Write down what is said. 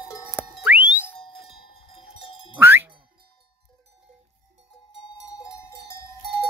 (no speech)